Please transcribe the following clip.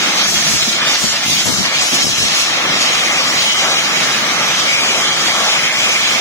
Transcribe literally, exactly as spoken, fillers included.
(no speech)